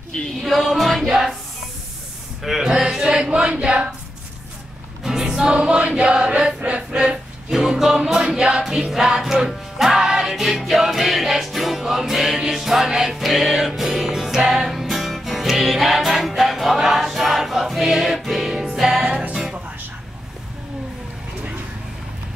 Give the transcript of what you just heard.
Kígyó mondja, hörcsög mondja, disznó mondja, röf, röf, röf, tyúkom mondja, kitrátony, kári kityom, édes tyúkom, mégis van egy fél pénzem. Én elmentem a vásárba fél pénzzel. A vásárba.